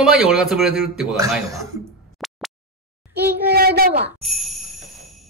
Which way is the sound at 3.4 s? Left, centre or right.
Right.